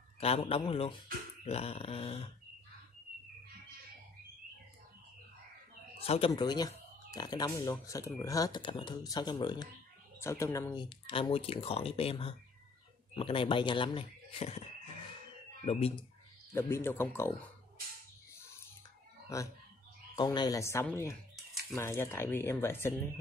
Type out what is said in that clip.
Cả một đống này luôn là 650 nha. Cả cái đống này luôn 650 hết tất cả mọi thứ, 650 nha, 650.000. Ai mua chuyển khoản giúp em ha. Mà cái này bay nhanh lắm này. Đồ pin, đồ công cụ. Rồi, con này là sống nha, mà do tại vì em vệ sinh.